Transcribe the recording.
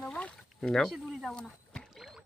নাও। বেশি দূরে যাবো না।